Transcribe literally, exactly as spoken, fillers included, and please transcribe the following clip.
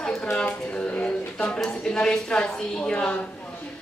Рад. Е, Там, в принципі, на реєстрації я.